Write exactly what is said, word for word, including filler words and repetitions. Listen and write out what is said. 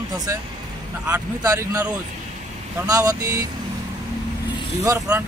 થશે અને આઠમી તારીખના રોજ કર્ણાવતી રિવરફ્રન્ટ.